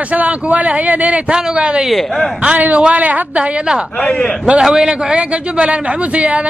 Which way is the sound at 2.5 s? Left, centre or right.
Right.